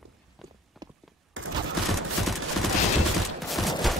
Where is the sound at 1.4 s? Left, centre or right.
Right.